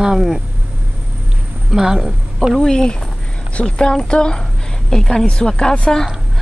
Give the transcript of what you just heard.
Ma ho lui soltanto e i cani su a casa.